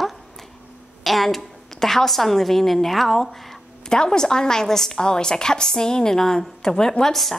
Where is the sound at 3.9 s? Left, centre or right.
Centre.